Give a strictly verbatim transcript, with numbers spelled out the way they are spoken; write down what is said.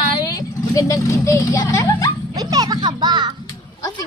Ay, magandang ideya. Tara na. May pera ka ba? O sige.